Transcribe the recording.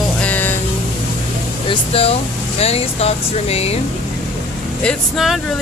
And there's still many stocks remain. It's not really.